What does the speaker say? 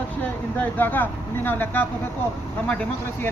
ಇಲ್ಲದೆ ಇದ್ದಾಗ ಇಲ್ಲಿ ನಾವು ಲೆಕ್ಕ ಹಾಕೋಬೇಕು ನಮ್ಮ ಡೆಮೋಕ್ರಸಿ.